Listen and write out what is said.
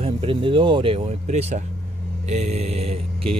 Emprendedores o empresas que